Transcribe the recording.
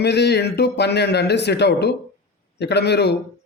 9 into 12 అండి sit-out. ఇక్కడ మీరు.